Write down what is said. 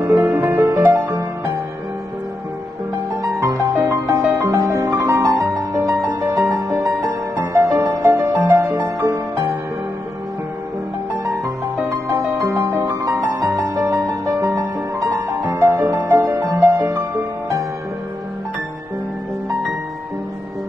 (no speech)